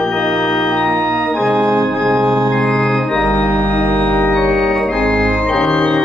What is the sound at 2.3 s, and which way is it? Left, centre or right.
Organ, centre.